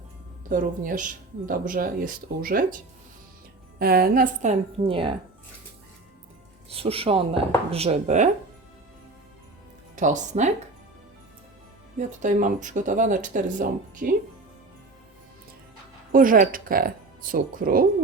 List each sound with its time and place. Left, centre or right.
0.4 s speech: right
6.7 s speech: right
9.9 s speech: right
11.9 s speech: right
16.1 s speech: right